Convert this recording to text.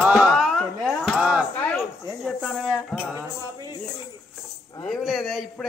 ఏం చేస్తానవే? ఏమి లేదే, ఇప్పుడే.